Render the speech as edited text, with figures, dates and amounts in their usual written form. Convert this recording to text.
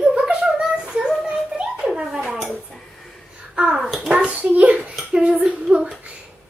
Ну, поки що в нас все з одної тарілки виваляється. А, у нас ще є, я вже забула.